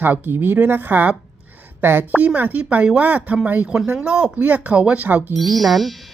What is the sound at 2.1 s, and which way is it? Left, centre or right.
Speech, right.